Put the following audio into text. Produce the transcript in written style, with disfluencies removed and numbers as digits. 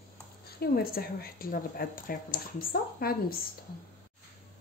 خليهم يرتاحوا واحد 4 دقائق ولا 5 عاد نبسطهم.